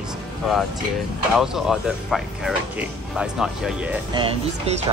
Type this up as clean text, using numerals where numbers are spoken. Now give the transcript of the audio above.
蚵仔煎. I also ordered fried carrot cake, but it's not here yet. And this place, right,